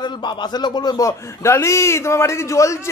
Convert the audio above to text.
পাশের লোক বলবে, ডালি তোমার বাড়ি কি জ্বলছে?